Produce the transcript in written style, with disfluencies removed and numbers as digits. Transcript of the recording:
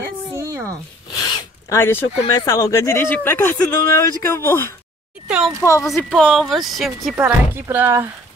É assim, ó. Ai, deixa eu começar logo a dirigir pra cá, senão não é hoje que eu vou. Então, povos e povas, tive que parar aqui pra